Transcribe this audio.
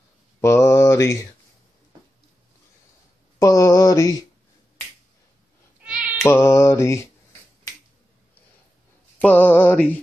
Buddy. Buddy. Buddy. Buddy.